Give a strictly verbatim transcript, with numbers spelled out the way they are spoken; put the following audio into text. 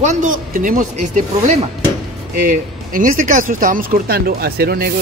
¿Cuándo tenemos este problema? Eh, en este caso estábamos cortando acero negro.